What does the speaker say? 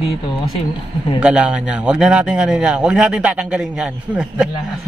Dito kasi Kailangan niya. Huwag na natin ano niya. Huwag na natin tatanggalin yan.